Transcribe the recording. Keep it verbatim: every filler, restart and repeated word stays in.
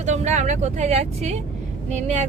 তোমরা আমরা কোথায় যাচ্ছি? নিন্নি।